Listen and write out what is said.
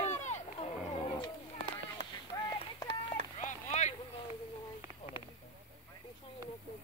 Oh.